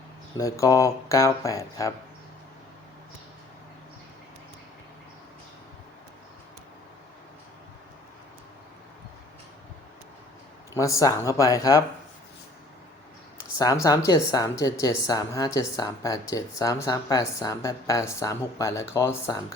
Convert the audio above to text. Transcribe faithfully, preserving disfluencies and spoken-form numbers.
แล้วก็เก้าแปดครับ มาสามเข้าไปครับ สาม สาม เจ็ด สาม เจ็ด เจ็ด สาม ห้า เจ็ด สาม แปด เจ็ด สาม สาม แปด สาม แปด แปด สาม หก แปด แล้วก็สาม